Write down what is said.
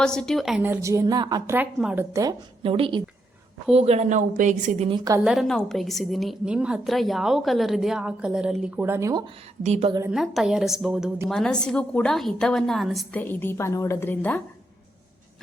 Positive ಎನರ್ಜಿಯನ್ನು attract ಮಾಡುತ್ತೆ. ನೋಡಿ, ಹೂಗಳನ್ನು ಉಪಯೋಗಿಸಿದ್ದೀನಿ, ಕಲರನ್ನು ಉಪಯೋಗಿಸಿದ್ದೀನಿ. ನಿಮ್ಮ ಹತ್ರ ಯಾವ ಕಲರ್ ಇದೆ ಆ ಕಲರಲ್ಲಿ ಕೂಡ ನೀವು ದೀಪಗಳನ್ನು ತಯಾರಿಸಬಹುದು. ಮನಸ್ಸಿಗೂ ಕೂಡ ಹಿತವನ್ನು ಅನಿಸುತ್ತೆ ಈ ದೀಪ ನೋಡೋದ್ರಿಂದ.